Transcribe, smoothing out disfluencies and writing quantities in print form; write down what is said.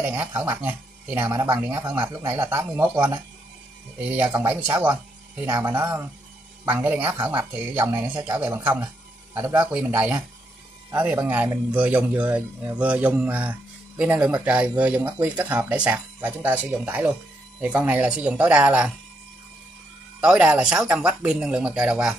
Điện áp hở mạch nha. Khi nào mà nó bằng điện áp hở mạch, lúc nãy là 81V đó, thì bây giờ còn 76V. Khi nào mà nó bằng cái điện áp hở mạch thì cái dòng này nó sẽ trở về bằng không nè, và lúc đó quy mình đầy ha. Đó thì ban ngày mình vừa dùng pin năng lượng mặt trời vừa dùng ắc quy kết hợp để sạc, và chúng ta sử dụng tải luôn. Thì con này là sử dụng tối đa là 600W pin năng lượng mặt trời đầu vào.